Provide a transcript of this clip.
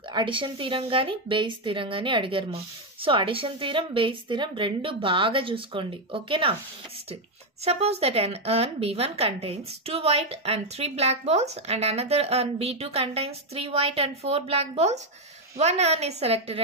Addition theorem కానీ base తీరం కానీ అడిగారు మా. So addition theorem, Bayes theorem రెండు బాగా చూసుకోండి, ఓకేనా? Next, suppose that an urn B1 contains 2 white and 3 black balls and another urn B2 contains 3 white and 4 black balls. One urn is selected.